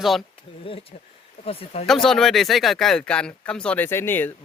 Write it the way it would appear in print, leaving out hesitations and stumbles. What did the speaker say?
Kam son. Kam son wai de sai ka ka kan. Kam son de sai ni.